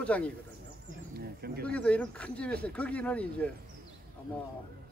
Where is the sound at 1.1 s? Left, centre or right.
Right.